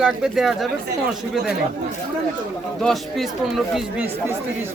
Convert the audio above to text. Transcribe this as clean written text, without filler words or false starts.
লাগবে দেওয়া যাবে, কোনো অসুবিধা নেই। 10 piece, 15 piece, 20 piece, 30।